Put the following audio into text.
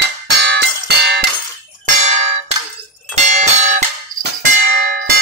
(no speech)